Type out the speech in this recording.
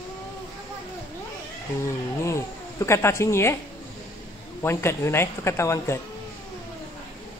นี่ตุ๊กตาชิงเอ๋ วันเกิดอยู่ไหนตุ๊กตาวันเกิด